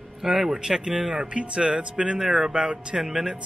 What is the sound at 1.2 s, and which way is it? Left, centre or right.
Speech, right.